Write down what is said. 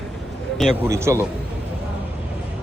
নিয়ে ঘুরি, চলো।